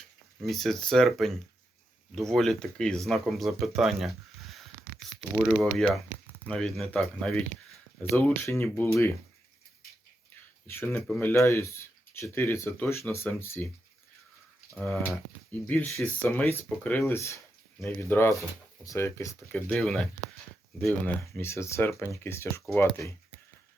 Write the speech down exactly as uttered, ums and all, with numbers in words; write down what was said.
Місяць серпень доволі такий знаком запитання. Створював я навіть не так, навіть залучені були. Якщо не помиляюсь, чотири це точно самці. А, і більшість самиць покрились не відразу. Це якесь таке дивне, дивне. Місяць серпень якийсь тяжкуватий.